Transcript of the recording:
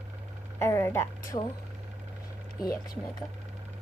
Aerodactyl EX Mega.